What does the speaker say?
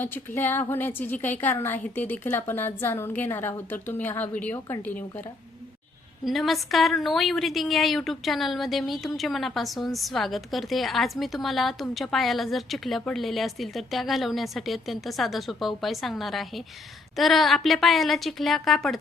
चिखल्या होण्याची जी काही कारणं आहेत ते देखील आपण आज जाणून घेणार आहोत. तर तुम्ही हा व्हिडिओ कंटिन्यू करा. नमस्कार, नो एव्हरीथिंग या यूट्यूब चॅनलमध्ये मी तुमचे मनापासून स्वागत करते. आज मी तुम्हाला तुमच्या पायाला जर चिखल्या पडलेल्या असतील तर त्या घालवण्यासाठी अत्यंत साधा सोपा उपाय सांगणार आहे. तर आपल्या पायाला चिखल्या का पडतात?